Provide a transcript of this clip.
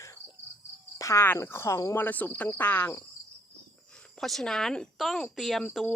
ผ่านของมรสุมต่างๆ เพราะฉะนั้นต้องเตรียมตัว